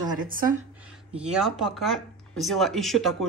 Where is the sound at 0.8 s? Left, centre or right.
Centre.